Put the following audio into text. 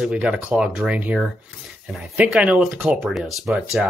We got a clogged drain here, and I think I know what the culprit is, but